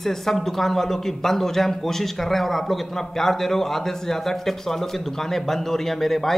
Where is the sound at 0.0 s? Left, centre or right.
Centre.